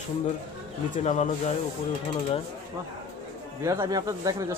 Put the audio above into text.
সুন্দর নিচে নামানো যায়, উপরে উঠানো যায়। ভিউয়ার্স, আমি আপনাদের দেখানোর।